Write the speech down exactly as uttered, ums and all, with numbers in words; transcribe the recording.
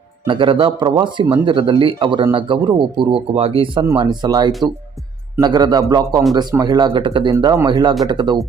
ನಗರದ ಪ್ರವಾಸಿ ಮಂದಿರದಲ್ಲಿ ಅವರನ್ನು ಗೌರವಪೂರ್ವಕವಾಗಿ ಸನ್ಮಾನಿಸಲಾಯಿತು. ನಗರದ ಬ್ಲಾಕ್ ಕಾಂಗ್ರೆಸ್ ಮಹಿಳಾ ಘಟಕದಿಂದ ಮಹಿಳಾ ಘಟಕದ.